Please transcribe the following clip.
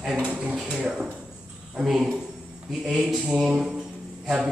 And care. I mean, the A team have